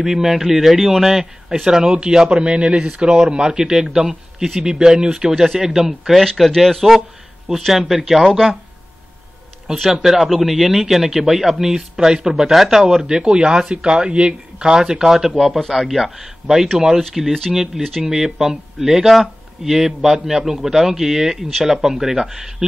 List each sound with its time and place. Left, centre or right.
0.0 s a man's voice: centre
5.3 s speech: centre
10.0 s a man's voice: centre